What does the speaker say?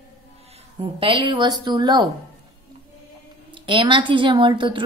હું પહેલી વસ્તુ લઉં, એમાંથી જે મળતો.